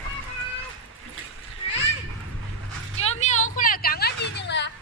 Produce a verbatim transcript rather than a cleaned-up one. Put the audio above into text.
有没有回来干干净净的？